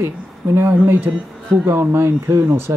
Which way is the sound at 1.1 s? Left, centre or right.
Right.